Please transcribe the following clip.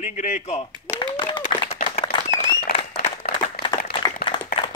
Ling Réka.